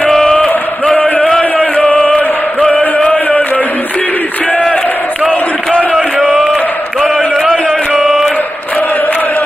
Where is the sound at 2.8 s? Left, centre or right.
Left.